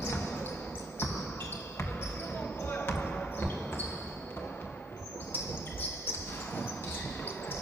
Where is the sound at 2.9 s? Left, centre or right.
Left.